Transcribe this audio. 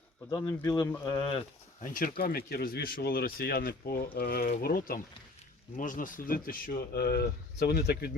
По даним білим ганчіркам, які розвішували росіяни по воротам, можна судити, що це вони так.